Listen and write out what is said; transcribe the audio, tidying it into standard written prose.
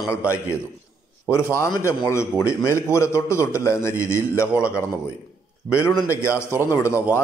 Pack ചെയ്തു. ഒരു ഫാമിന്റെ മുകളിൽ കൂടി മേൽക്കൂര തൊട്ടു തൊട്ടില്ല എന്ന രീതിയിൽ ലഹോള കടന്നുപോയി. ബലൂണിന്റെ ഗ്യാസ് തുറന്നുവിടുന്ന.